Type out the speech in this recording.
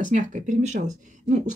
С мягкой перемешалась. Ну,